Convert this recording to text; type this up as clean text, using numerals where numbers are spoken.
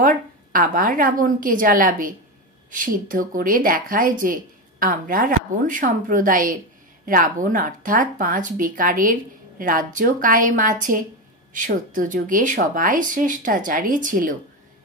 আবার রাবণকে জ্বালাবে। সিদ্ধ করে দেখায় যে আমরা রাবণ সম্প্রদায়ের। রাবণ অর্থাৎ পাঁচ বিকারের রাজ্য কায়েম আছে। সত্যযুগে সবাই শ্রেষ্ঠাচারী ছিল।